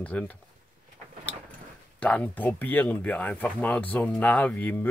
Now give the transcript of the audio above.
Sind. Dann probieren wir einfach mal so nah wie möglich.